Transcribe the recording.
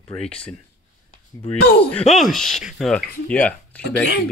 Braixen. Oh, yeah. Get back to